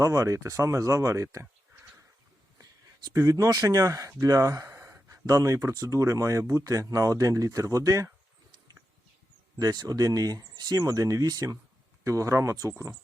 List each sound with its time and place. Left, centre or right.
0.0 s speech: right
3.1 s speech: right
9.6 s speech: right